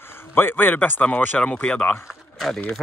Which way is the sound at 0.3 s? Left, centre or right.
Left.